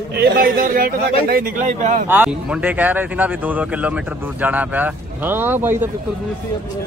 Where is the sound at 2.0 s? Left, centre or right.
Centre.